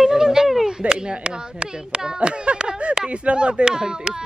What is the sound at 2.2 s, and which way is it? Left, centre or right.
Speech, right.